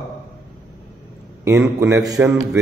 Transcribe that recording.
In connection.